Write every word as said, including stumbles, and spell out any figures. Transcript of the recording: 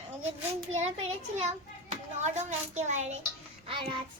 আগের দিন পেয়ারা পেরেছিলাম, নরম একেবারে, আর আজ।